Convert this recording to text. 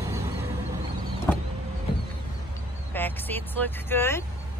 Back seats look good.